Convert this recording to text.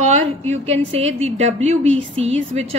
Or you can say the WBCs, which